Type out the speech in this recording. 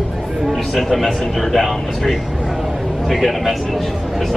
You sent a messenger down the street to get a message to